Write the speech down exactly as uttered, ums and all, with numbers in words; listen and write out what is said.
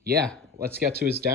Yeah, let's get to his deck.